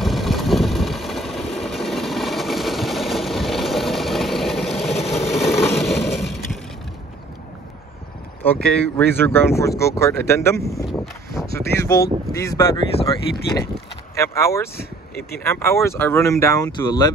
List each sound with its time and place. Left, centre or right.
0.0 s vehicle: centre
4.9 s vehicle: left
5.4 s a sound: centre
8.5 s speech: centre
14.8 s speech: left
15.4 s speech: centre